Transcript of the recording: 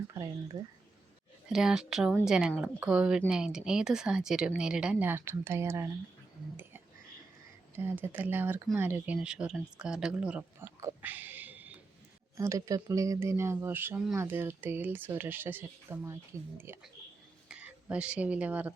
പറയുന്നത്. രാഷ്ട്രവും ജനങ്ങളും. കോവിഡ്-19 ഏതു സാഹചര്യവും നേരിടാൻ രാഷ്ട്രം തയ്യാറാണെന്ന് ഇന്ത്യ. രാജ്യത്തെല്ലാവർക്കും ആരോഗ്യ ഇൻഷുറൻസ് കാർഡുകൾ ഉറപ്പാക്കും. റിപ്പബ്ലിക് ദിനാഘോഷം: അതിർത്തിയിൽ സുരക്ഷ ശക്തമാക്കി ഇന്ത്യ. ഭക്ഷ്യവില.